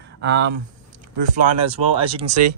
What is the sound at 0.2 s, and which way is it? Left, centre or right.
Speech, right.